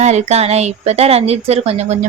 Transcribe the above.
இருக்கு. ஆனால் இப்போ தான் ரஞ்சித் சார் கொஞ்சம் கொஞ்சம்.